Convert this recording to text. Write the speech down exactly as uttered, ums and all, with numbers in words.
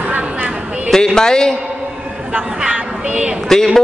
ទីបី ទី